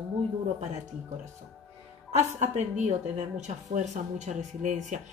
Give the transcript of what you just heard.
Muy duro para ti, corazón. Has aprendido a tener mucha fuerza, mucha resiliencia.